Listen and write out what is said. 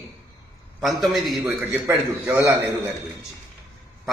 19, ఇగో ఇక్కడ చెప్పాడు చూడు జవహర్లాల్ నెహ్రూ గారి గురించి.